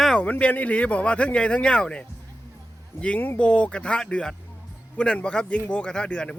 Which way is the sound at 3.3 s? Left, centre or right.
Centre.